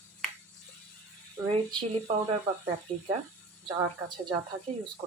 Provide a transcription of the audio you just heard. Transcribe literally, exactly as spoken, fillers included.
Red chilli powder বা প্যাপরিকা, যার কাছে যা থাকে ইউজ।